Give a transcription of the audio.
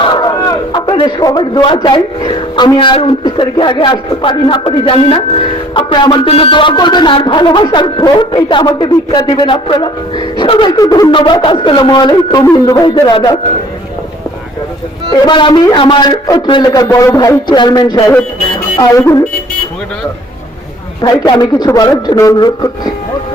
আপনাদের সবার দোয়া চাই। আমি আর 29 তারিখে আগে আসতে পারি না পারি জানি না, আপনারা আমার জন্য দোয়া করবেন আর ভালোবাসার ভোট এটা আমাকে ভিক্ষা দিবেন আপনারা। সবাইকে ধন্যবাদ। আসসালামু আলাইকুম। হিন্দু ভাইদের আদাব। এবার আমি আমার অত্র এলাকার বড় ভাই চেয়ারম্যান সাহেব আরিফুল ভাইকে আমি কিছু বলার জন্য অনুরোধ করছি।